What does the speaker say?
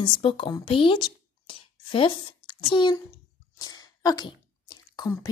Book on page 15. Okay.